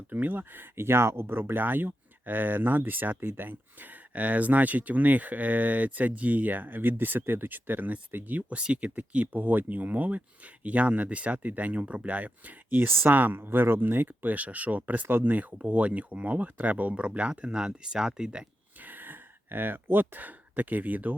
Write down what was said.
Туміла я обробляю на 10-й день. Значить, в них ця дія від 10 до 14 днів, оскільки такі погодні умови, я на 10-й день обробляю. І сам виробник пише, що при складних погодних умовах треба обробляти на 10-й день. От таке відео.